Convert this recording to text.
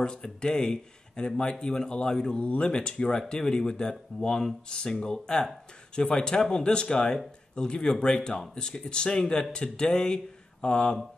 A day, and it might even allow you to limit your activity with that one single app. So if I tap on this guy, it'll give you a breakdown. It's saying that today,